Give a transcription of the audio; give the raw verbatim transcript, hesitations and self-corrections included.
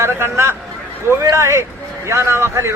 धारकांना कोविड आहे या नावाखाली.